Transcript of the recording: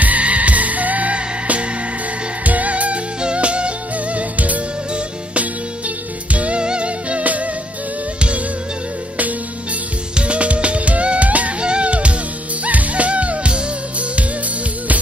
(no speech)